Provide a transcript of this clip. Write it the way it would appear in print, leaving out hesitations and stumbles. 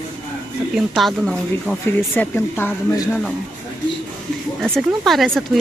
É pintado não, vim conferir se é pintado, mas não é não. Essa aqui não parece a